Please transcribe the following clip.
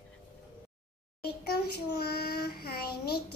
Assalamualaikum semua. Hari ini.